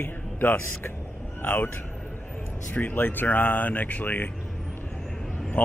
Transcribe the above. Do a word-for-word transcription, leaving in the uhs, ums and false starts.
Dusk out. Street lights are on, actually.